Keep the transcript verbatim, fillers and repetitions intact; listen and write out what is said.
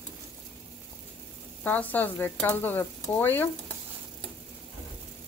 Tazas de caldo de pollo.